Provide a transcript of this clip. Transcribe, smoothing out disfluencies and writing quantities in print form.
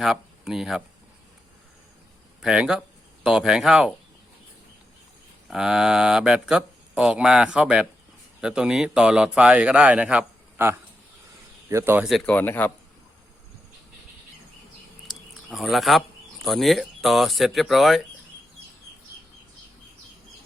ครับนี่ครับ แผงก็ต่อแผงเข้า แบตก็ออกมาเข้าแบตแล้วตรงนี้ต่อหลอดไฟก็ได้นะครับอ่ะ เดี๋ยวต่อให้เสร็จก่อนนะครับ เอาละครับ ตอนนี้ต่อเสร็จเรียบร้อย